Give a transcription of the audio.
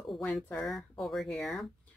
Winter over here.